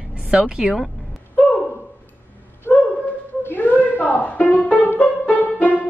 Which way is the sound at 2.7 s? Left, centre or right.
Left.